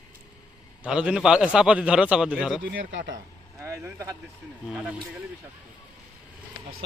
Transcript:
ধরো দিন, চাপা দি ধরো, চাপা দি ধরো। দুনিয়ার কাটা। হ্যাঁ, এই জন্যই তো হাত দিচ্ছি না, কাটা কুটে গেলে বিষাক্ত।